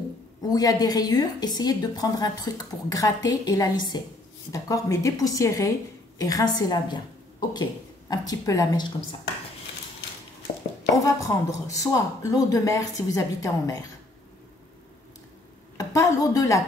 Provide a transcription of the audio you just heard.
Où il y a des rayures, essayez de prendre un truc pour gratter et la lisser. D'accord? Mais dépoussiérez et rincez-la bien. Ok, un petit peu la mèche comme ça. On va prendre soit l'eau de mer si vous habitez en mer. Pas l'eau de lac.